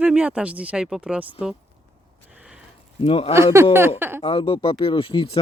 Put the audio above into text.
Wymiatasz dzisiaj po prostu. No albo papierośnica.